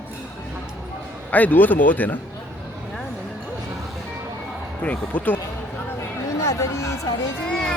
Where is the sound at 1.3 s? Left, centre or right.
Left.